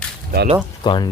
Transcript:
ચાલો.